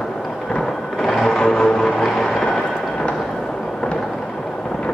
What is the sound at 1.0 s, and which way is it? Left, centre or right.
Music, centre.